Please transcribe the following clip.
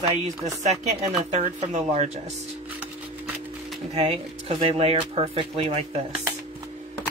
I use the second and the third from the largest. Okay, because they layer perfectly like this.